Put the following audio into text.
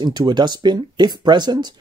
into a dustbin. If present,